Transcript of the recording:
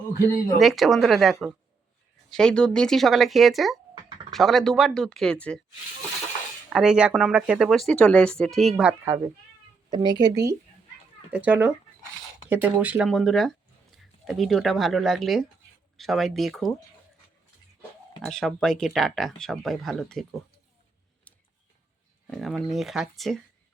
দেখছো বন্ধুরা, দেখো সেই দুধ দিয়েছি সকালে খেয়েছে, সকালে দুবার দুধ খেয়েছে। আর এই যে এখন আমরা খেতে বসছি, চলে এসছে, ঠিক ভাত খাবে। তো মেখে দিই। তো চলো খেতে বসলাম বন্ধুরা। তা ভিডিওটা ভালো লাগলে সবাই দেখো, আর সবাইকে টাটা, সবাই ভালো থেকো। আমার মেয়ে খাচ্ছে।